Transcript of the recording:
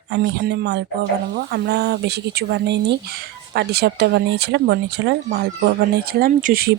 আমি এখানে মালপোয়া বানাবো। আমরা বেশি কিছু বানাইনি, পাটিসাপটা বানিয়েছিলাম, বানিয়েছিলাম মালপোয়া বানিয়েছিলাম, চুষি।